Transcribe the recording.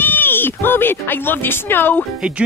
Oh man, I love the snow. Hey,